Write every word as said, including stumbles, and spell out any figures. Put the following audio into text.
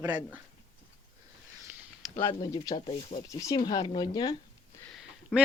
Вредна. Ладно, дівчата і хлопці, всім гарного дня.